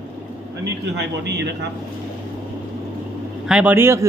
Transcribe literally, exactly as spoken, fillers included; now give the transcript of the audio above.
อันนี้คือ high body นะครับ High body ก็คือ